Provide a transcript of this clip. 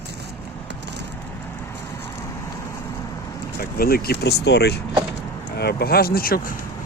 Так, великий просторий багажничок.